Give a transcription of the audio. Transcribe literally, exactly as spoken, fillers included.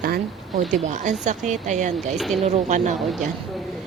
O, diba? Ang sakit. Ayan guys, tinurukan na ako dyan.